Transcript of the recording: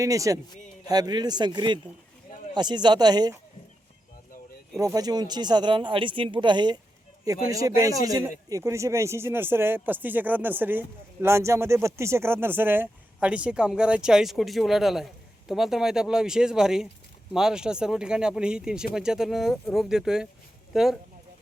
Nation hybrid संकरित अशी जात आहे. रोपाची उंची साधारण 2.5-3 फूट आहे. 1982ची नर्सरी आहे. 35 एकरात नर्सरी, लांजामध्ये 32 एकरात नर्सरी आहे. 250 कामगार आहे. 40 कोटीची उलाढाल आहे. तुम्हाला तर माहिती आहे, आपला विशेष भारी. महाराष्ट्रात सर्व ठिकाणी आपण ही 375 रोप देतो आहे. तर.